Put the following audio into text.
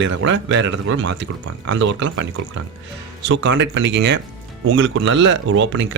இல்லைனா கூட வேறு இடத்துக்கு கூட மாற்றி கொடுப்பாங்க. அந்த ஒர்க்கெல்லாம் பண்ணி கொடுக்குறாங்க. ஸோ காண்டாக்ட் பண்ணிக்கோங்க. உங்களுக்கு ஒரு நல்ல ஒரு ஓப்பனிங்.